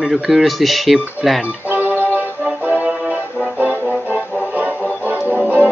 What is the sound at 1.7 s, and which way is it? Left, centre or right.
Music, right.